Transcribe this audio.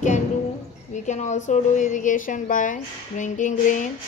We can also do irrigation by bringing rain.